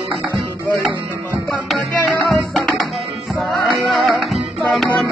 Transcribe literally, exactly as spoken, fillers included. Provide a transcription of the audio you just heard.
Sala.